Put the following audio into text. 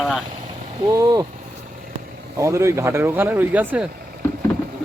ও, আমাদের ওই ঘাটের ওখানে ওই গেছে।